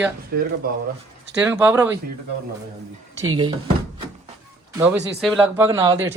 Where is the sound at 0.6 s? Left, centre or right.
Right.